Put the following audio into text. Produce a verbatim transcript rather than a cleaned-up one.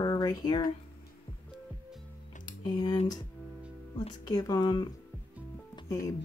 Right here. And let's give them a